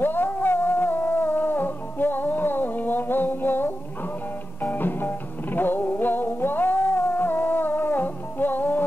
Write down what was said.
Whoa, whoa, whoa, whoa, whoa. Whoa, whoa, whoa, whoa.